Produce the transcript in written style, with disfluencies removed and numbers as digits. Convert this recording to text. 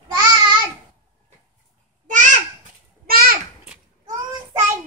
Dad! Dad! Dad! Go inside.